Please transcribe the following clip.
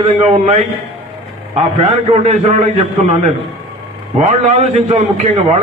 విధంగా ఉన్నాయి. ఆ ఫ్యాన్ ఓటేసిన వాళ్ళకి చెప్తున్నాను నేను, వాళ్ళు ఆలోచించాలి ముఖ్యంగా. వాళ్ళ.